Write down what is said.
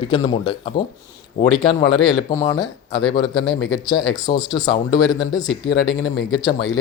ലഭിക്കുന്നുമുണ്ട്. അപ്പോൾ ഓടിക്കാൻ വളരെ എളുപ്പമാണ്. അതേപോലെ തന്നെ മികച്ച എക്സോസ്റ്റ് സൗണ്ട് വരുന്നുണ്ട്. സിറ്റി റൈഡിങ്ങിന് മികച്ച മൈലേജ്.